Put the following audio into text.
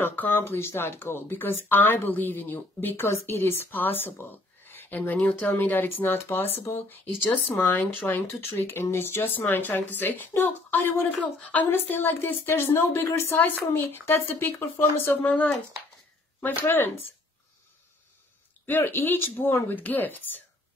Accomplish that goal because I believe in you, because it is possible. And when you tell me that it's not possible, it's just mind trying to trick, and it's just mind trying to say, no, I don't want to grow. I want to stay like this. There's no bigger size for me. That's the peak performance of my life. My friends, we are each born with gifts.